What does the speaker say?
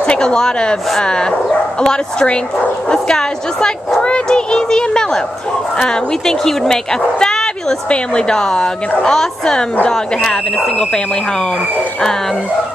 Take a lot of strength. This guy is just like pretty easy and mellow. We think he would make a fabulous family dog, an awesome dog to have in a single family home.